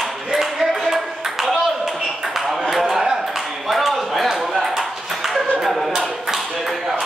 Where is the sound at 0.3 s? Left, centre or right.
Centre.